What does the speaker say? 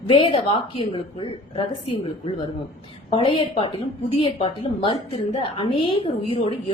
வேத வாக்கியங்களுக்குள், ரகசியங்களுக்குள் வருவோம். பழைய ஏற்பாட்டிலும் புதிய ஏற்பாட்டிலும் மரித்திருந்த அநேகர் உயிரோடு.